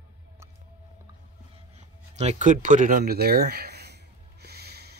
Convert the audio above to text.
I could put it under there.